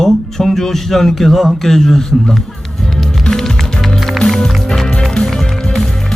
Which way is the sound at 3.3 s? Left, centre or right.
Centre.